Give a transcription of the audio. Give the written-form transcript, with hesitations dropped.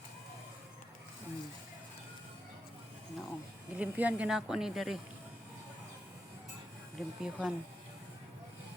No. Gilimpyuhan ginako ni diri. Limpyuhan.